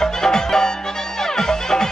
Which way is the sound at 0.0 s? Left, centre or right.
Centre.